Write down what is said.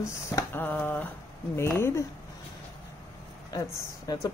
Made. It's a